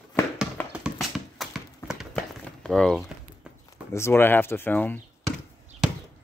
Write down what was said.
Bro, this is what I have to film.